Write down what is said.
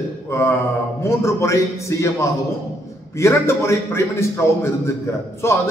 3 முறை சிஎம் ஆகவும் 2 முறை பிரைம் மினிஸ்டராகவும் இருந்திருக்கிறார். ஸோ அது